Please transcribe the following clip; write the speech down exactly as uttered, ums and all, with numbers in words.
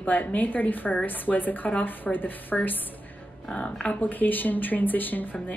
But May thirty-first was a cutoff for the first um, application transition from the